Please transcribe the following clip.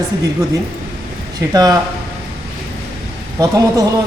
দীর্ঘদিন। সেটা প্রথমত হলো।